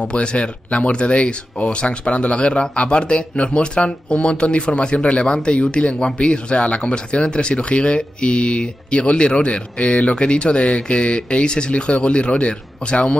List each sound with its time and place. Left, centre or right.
0.0 s speech: left